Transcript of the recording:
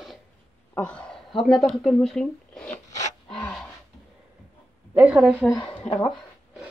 Ach, had net al gekund misschien. Deze gaat even eraf.